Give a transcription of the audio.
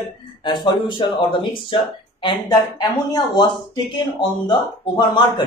Solution or the mixture, and that ammonia was taken on the over mercury.